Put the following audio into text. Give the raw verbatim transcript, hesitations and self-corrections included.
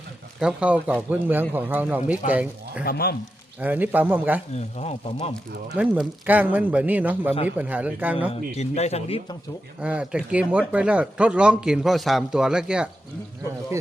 กับข้าวก่อพื้นเมืองของเฮาเนาะมีแกง ปลาม่อม เออนี่ปลาหม่อมกะ เออเขาห้องปลาม่อม มันเหมือนก้างมันแบบนี้เนาะแบบมีปัญหาเรื่องก้างเนาะ กินได้ทั้งดิบทั้งสุก อ่าแต่เกมหมดไปแล้ว ทดลองกินพอสามตัวแล้วแกอ่าพี่